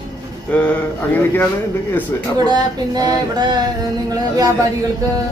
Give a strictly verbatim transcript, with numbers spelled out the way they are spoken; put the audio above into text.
ഏഹ് അങ്ങനെയൊക്കെയാണ് എന്റെ കേസ്. ഇവിടെ പിന്നെ ഇവിടെ നിങ്ങൾ വ്യാപാരികൾക്ക്.